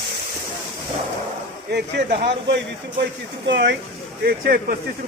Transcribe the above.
110 रुपये, 20 रुपये, 30 रुपये, 135.